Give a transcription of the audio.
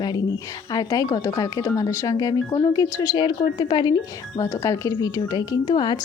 পারিনি। আর তাই গতকালকে তোমাদের সঙ্গে আমি কোনো কিছু শেয়ার করতে পারিনি। গতকালকের ভিডিওটাই কিন্তু আজ।